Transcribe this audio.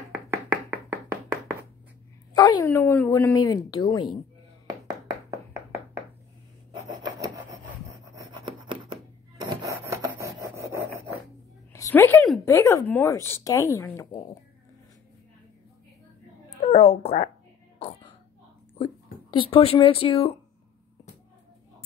I don't even know what I'm even doing. It's making big of more stain on the wall. Oh crap. This potion makes you.